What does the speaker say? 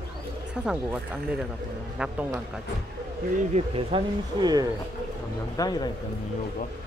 사상구가 딱 내려다 보여. 낙동강까지. 이게 배산임수의 명당이라니까요, 이유가.